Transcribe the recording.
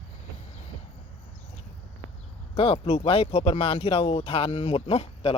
ก็ปลูกไว้พอประมาณที่เราทานหมดเนาะแต่ละ